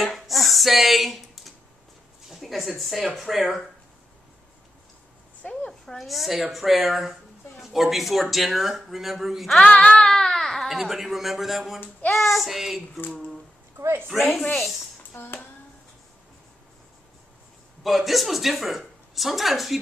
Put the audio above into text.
Say, I think I said say a prayer. Say a prayer. Say a prayer. Or before dinner. Remember we Ah. Anybody remember that one? Yes. Say Grace. Grace. Grace. But this was different. Sometimes people.